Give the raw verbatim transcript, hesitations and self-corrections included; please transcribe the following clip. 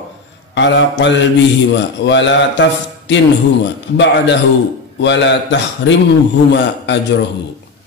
ala qalbihima wa la taftinhuma ba'dahu wa la tahrimhuma ajrahu.